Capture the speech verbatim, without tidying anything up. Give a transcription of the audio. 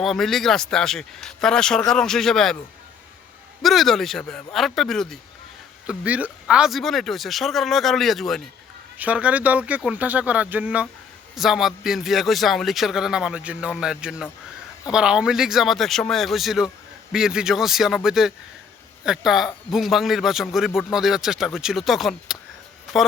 আওয়ামী লীগ রাস্তায় আসে, তারা সরকারের অংশ হিসেবে আইব, বিরোধী দল হিসেবে আইব, আরেকটা বিরোধী। তো আজীবন এটা হয়েছে, সরকারের লয় কারো লিয়া জুয়ায়নি। সরকারি দলকে কোণঠাসা করার জন্য জামাত বিএনপি এক হয়েছে আওয়ামী লীগ সরকারের নামানোর জন্য, অন্যায়ের জন্য। আবার আওয়ামী লীগ জামাত এক সময় এক হয়েছিল, বিএনপি যখন ছিয়ানব্বইতে একটা ভুংভাং নির্বাচন করে ভোট ন দেওয়ার চেষ্টা করছিল তখন। পরে।